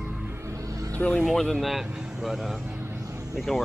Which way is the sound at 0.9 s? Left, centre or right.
Left.